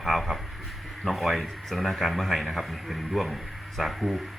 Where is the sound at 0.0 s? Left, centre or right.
Centre.